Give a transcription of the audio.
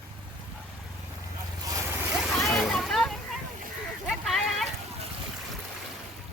काय आहे?